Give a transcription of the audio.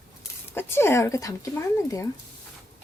끝이에요. 이렇게 담기만 하면 돼요.